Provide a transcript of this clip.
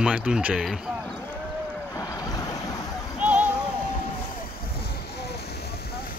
Muaj ib tug ntses.